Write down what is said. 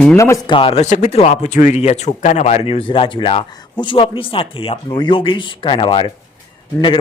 નમસ્કાર દર્શક મિત્રો, આપ જોઈ રહ્યા છો કાનાબાર ન્યૂઝ રાજુલા. હું છું આપની સાથે આપનો યોગેશ કાનાબાર. નગર.